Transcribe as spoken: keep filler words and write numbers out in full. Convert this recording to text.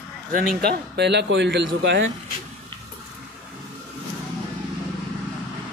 Running का पहला कोयल डल चुका है।